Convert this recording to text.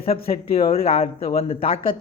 ರಿಷಬ್ ಶೆಟ್ಟಿ ಅವ್ರಿಗೆ ಆ ಒಂದು ತಾಕತ್ತು.